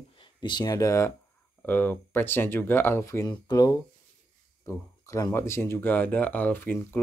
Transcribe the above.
Di sini ada patchnya juga Alvin Claw. Tuh, keren banget. Di sini juga ada Alvin.